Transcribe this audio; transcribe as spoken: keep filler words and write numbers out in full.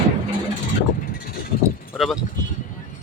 બરાબર.